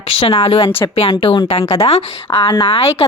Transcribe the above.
లక్షణాలు అని చెప్పి అంటూ ఉంటాం కదా. ఆ నాయక.